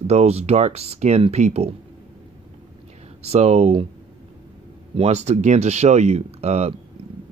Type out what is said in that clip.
Those dark-skinned people. So, once again, to show you,